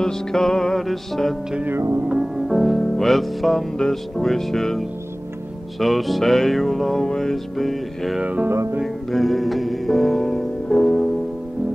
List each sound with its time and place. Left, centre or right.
0.0 s music: centre
8.2 s music: right
8.5 s music: right
9.1 s music: centre